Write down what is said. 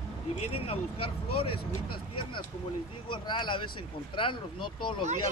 Y vienen a buscar flores, hojitas tiernas. Como les digo, es rara a veces encontrarlos, no todos los días.